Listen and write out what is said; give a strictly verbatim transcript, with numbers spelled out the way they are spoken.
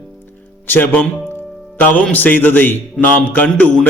செபம், தவம் செய்ததை நாம் கண்டு உணர்.